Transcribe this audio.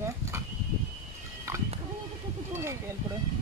तेल कुठे?